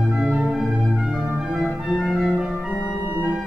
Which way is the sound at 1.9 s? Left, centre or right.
Centre.